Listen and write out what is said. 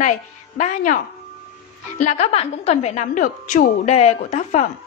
Này, ba nhỏ là các bạn cũng cần phải nắm được chủ đề của tác phẩm.